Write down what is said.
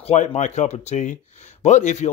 Quite my cup of tea. But if you